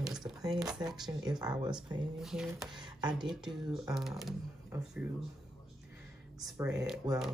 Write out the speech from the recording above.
Is the planning section. If I was planning here, I did do a few spread. Well,